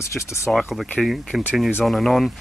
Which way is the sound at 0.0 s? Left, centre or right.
Left.